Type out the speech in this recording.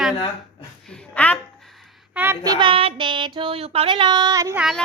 นะ Up Happy birthday to you เป่าได้เลยอธิษฐานเล